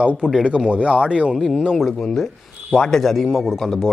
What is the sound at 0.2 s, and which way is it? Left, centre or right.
Speech, right.